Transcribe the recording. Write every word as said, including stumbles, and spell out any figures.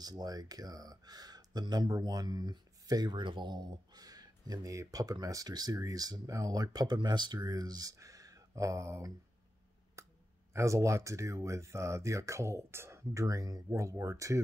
Like uh, the number one favorite of all in the Puppet Master series. Now, like, Puppet Master is um, has a lot to do with uh, the occult during World War Two.